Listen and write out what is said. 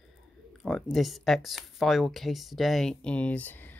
Alright, this Xfile case today is